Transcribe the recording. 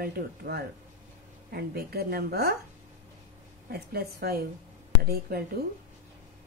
Equal to 12 and bigger number x plus 5 that equal to.